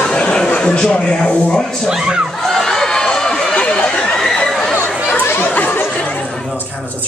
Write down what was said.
They dried out all right. So. We can ask Hannah to.